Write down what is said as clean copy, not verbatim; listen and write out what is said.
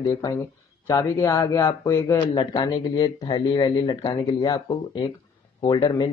देख पाएंगे। चाबी के आगे आपको एक लटकाने के लिए, थैली वैली लटकाने के लिए आपको एक होल्डर मिल।